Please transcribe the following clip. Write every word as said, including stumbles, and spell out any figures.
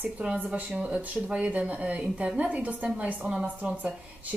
Która nazywa się trzysta dwadzieścia jeden Internet i dostępna jest ona na stronce.